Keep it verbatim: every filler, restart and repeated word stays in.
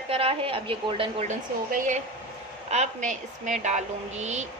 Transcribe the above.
करा है। अब ये गोल्डन गोल्डन से हो गई है। अब मैं इसमें डालूंगी।